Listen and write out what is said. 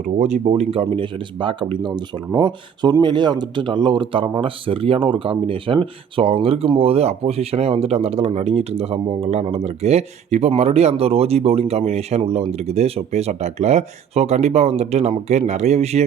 ஒரு OG bowling combination is back அப்படின்னு தான் வந்து சொல்லணும். ஸோ உண்மையிலேயே வந்துட்டு நல்ல ஒரு தரமான சரியான ஒரு காம்பினேஷன். ஸோ அவங்க இருக்கும்போது அப்போசிஷனே வந்துட்டு அந்த இடத்துல நடுங்கிட்டு இருந்த சம்பவங்கள்லாம் நடந்திருக்கு. இப்போ மறுபடியும் அந்த ஒரு OG bowling combination உள்ளே வந்திருக்குது. ஸோ பேஸ் அட்டாக்ல. ஸோ கண்டிப்பாக வந்துட்டு நமக்கு நிறைய விஷயம்.